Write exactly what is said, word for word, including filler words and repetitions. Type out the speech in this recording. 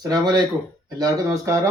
അസ്സലാമു അലൈക്കും, എല്ലാവർക്കും നമസ്കാരം.